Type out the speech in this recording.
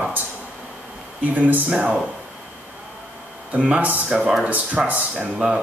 Even the smell, the musk of our distrust and love.